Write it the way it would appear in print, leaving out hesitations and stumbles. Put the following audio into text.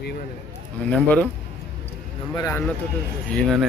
Number? Number అన్నతో. ఈయననే.